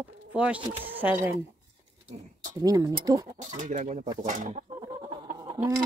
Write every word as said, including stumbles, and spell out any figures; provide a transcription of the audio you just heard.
four, six, seven. Dami naman ito. Ano yung ginagawa niya? Patukaan niya. Hmm.